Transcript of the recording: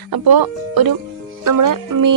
അപ്പോൾ ഒരു നമ്മുടെ